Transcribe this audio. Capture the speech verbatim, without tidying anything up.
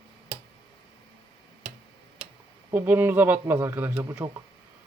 Bu burnunuza batmaz arkadaşlar. Bu çok.